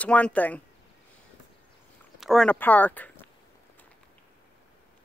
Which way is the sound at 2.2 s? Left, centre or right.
Centre.